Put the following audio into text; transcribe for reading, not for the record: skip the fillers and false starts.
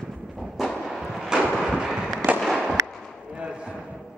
Yes.